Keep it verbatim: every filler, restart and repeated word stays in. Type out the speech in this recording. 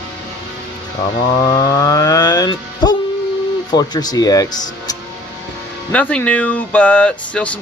Come on. Boom! Fortress E X. Nothing new, but still some